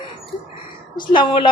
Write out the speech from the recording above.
Kasla mo.